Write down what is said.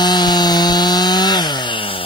(no speech)